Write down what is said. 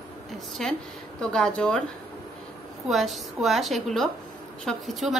এসছেন। তো গাজর, স্কোয়াশ এগুলো সব কিছু।